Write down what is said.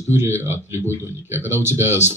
От любой тоники. А когда у тебя